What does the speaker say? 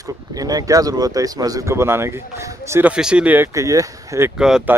इन्हें क्या ज़रूरत है इस मस्जिद को बनाने की, सिर्फ इसीलिए कि ये एक।